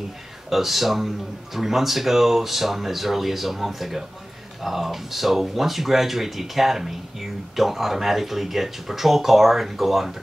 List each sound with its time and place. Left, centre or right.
0.5 s speech: centre